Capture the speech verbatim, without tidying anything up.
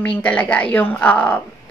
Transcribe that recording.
Talaga yung uh,